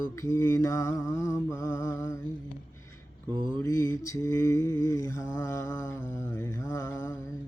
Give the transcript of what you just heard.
দক্ষিণাবাই করিছে হায় হায়।